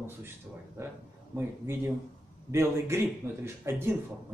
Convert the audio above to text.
существования. Да? Мы видим белый гриб, но это лишь один форм.